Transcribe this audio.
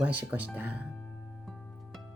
하실 것이다.